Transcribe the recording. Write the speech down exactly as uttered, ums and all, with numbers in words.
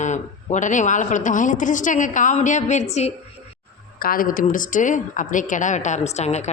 உடனே வாழைப்பழத்தை வாயில் திணிச்சிட்டாங்க. காமெடியாக போயிடுச்சு. காது குத்தி முடிச்சுட்டு அப்படியே கெடா வெட்ட ஆரம்பிச்சிட்டாங்க.